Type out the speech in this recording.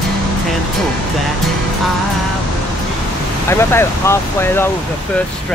And hope that I will be. I'm about halfway along the first stretch.